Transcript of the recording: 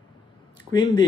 Quindi